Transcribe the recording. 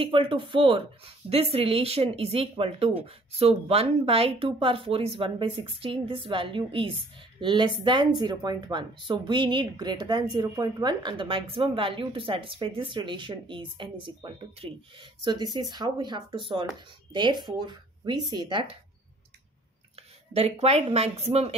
Equal to 4, this relation is equal to, so 1 by 2 power 4 is 1 by 16. This value is less than 0.1. So we need greater than 0.1, and the maximum value to satisfy this relation is n is equal to 3. So this is how we have to solve. Therefore, we say that the required maximum